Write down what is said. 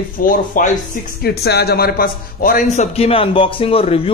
4, 5, 6 kits है आज हमारे पास और इन सबकी मैं अनबॉक्सिंग और रिव्यू।